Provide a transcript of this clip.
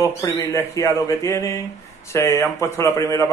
Privilegiados que tienen, se han puesto la primera.